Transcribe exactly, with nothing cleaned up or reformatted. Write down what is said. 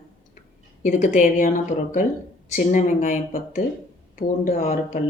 இதுக்கு தேவையான பொருட்கள்: சின்ன வெங்காயம் பத்து, பூண்டு ஆறு பல்.